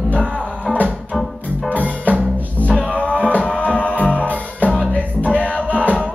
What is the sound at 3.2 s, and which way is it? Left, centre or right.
Music, left.